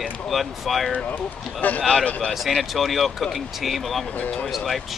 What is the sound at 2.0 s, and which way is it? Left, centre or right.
Speech, left.